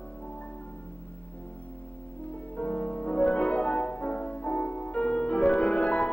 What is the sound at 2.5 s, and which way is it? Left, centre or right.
Music, left.